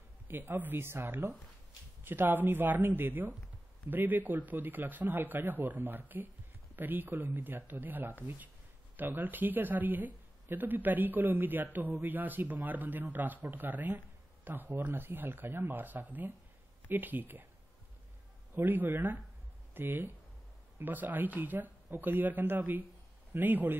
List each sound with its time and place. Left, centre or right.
0.3 s speech: right
18.5 s speech: right